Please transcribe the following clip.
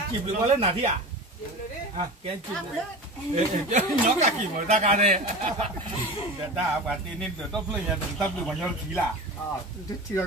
စံးဘျုးဝဲလၢနၤထံၣ်ဧါ, ကဲစံးဘျုး, ညီကကံၣ်မးတၢ်ခါန့ၣ်, ဒီးတၢ်ပှၤတ့န့ၢ်ဒီးတီၢ်ဖျၢၣ်ညါ တၢ်ဘျုးပှၤညီတထံၣ်လၢ်.